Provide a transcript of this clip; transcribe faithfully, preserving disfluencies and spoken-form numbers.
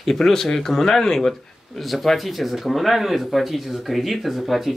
И плюс коммунальные, вот заплатите за коммунальные, заплатите за кредиты, заплатите.